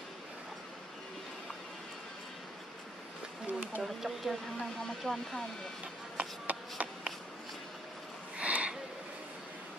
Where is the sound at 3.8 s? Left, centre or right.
Centre.